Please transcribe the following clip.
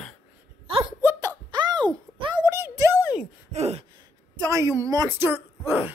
Oh, what the? Ow! Ow, what are you doing? Ugh. Die, you monster! Ugh.